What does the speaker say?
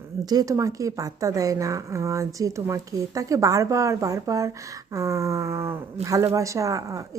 যে তোমাকে পাত্তা দেয় না, যে তোমাকে তাকে বারবার বারবার ভালোবাসা।